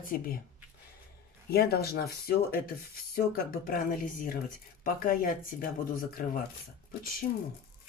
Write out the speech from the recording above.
Тебе. Я должна все это, все как бы проанализировать, пока я от тебя буду закрываться. Почему?